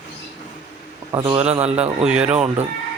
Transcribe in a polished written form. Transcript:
അതുപോലെ നല്ല ഉയരമുണ്ട്.